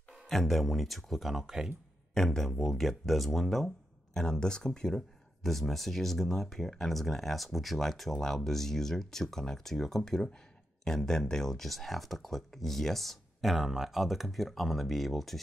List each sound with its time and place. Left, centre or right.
0.3 s speech: centre
2.1 s speech: centre